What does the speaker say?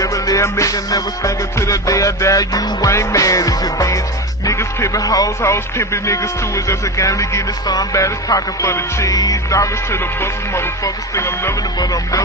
Every day I'm making, never slacking to the day I die. You ain't mad as your bitch. Niggas pimping hoes, hoes pimping niggas too. It's just a game to get it somebody's pocket for the cheese. Doggers to the buses, motherfuckers think I'm loving it, but I'm loving.